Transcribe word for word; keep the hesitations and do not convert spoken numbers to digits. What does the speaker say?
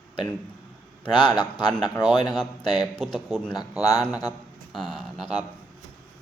เป็น พระหลักพันหลักร้อยนะครับ แต่พุทธคุณหลักล้านนะครับอ่านะครับ